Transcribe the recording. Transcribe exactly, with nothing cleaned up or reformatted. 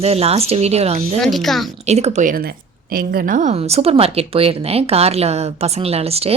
Last வீடியோவில் வந்து இதுக்கு போயிருந்தேன். எங்கன்னா சூப்பர் மார்க்கெட் போயிருந்தேன், காரில் பசங்களை அழைச்சிட்டு.